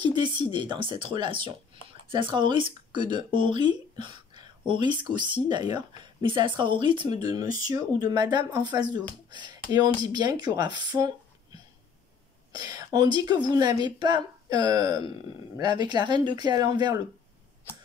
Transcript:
Qui décidez dans cette relation. Ça sera au risque aussi d'ailleurs, mais ça sera au rythme de monsieur ou de madame en face de vous. Et on dit bien qu'il y aura fond. On dit que vous n'avez pas, avec la reine de clé à l'envers, le